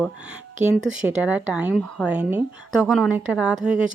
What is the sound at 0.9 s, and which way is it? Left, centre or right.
Speech, centre.